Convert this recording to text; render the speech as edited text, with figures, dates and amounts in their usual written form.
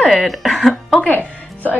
Okay, so I